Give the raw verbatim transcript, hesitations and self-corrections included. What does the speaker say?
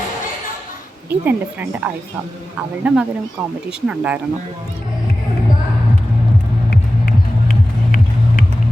ഇതെന്റെ ഫ്രണ്ട് ഐഫ. അവളുടെ മകനും കോമ്പറ്റീഷൻ ഉണ്ടായിരുന്നു.